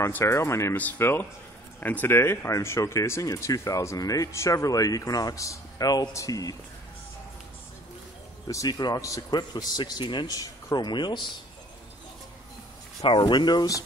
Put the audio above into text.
Ontario. My name is Phil, and today I am showcasing a 2008 Chevrolet Equinox LT. This Equinox is equipped with 16-inch chrome wheels, power windows,